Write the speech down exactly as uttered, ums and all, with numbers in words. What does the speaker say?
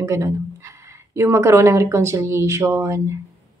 Ganun. Yung magkaroon ng reconciliation.